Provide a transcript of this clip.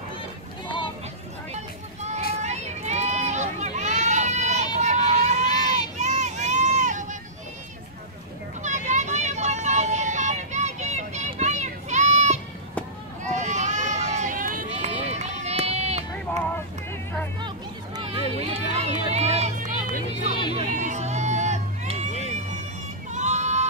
Hey, win the battle here, kid. Win the battle here. Give me something good.